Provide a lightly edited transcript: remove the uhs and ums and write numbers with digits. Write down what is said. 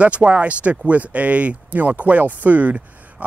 That's why I stick with a quail food.